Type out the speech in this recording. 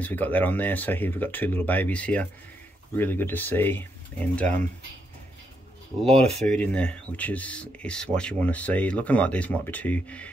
We got that on there. So here we've got two little babies here. Really good to see. And a lot of food in there, which is what you want to see. Looking like these might be two.